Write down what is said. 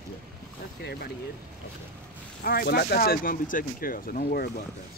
Yeah. Let's get everybody in. Okay. All right. But like I said, it's gonna be taken care of, so don't worry about that.